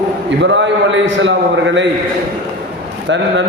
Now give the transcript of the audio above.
இப்ராஹிம் அலைஹிஸ்ஸலாம் அவர்களை தன்